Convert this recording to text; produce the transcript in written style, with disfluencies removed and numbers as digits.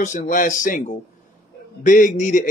And last single, Big needed